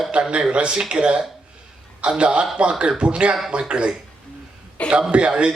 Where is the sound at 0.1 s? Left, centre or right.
Right.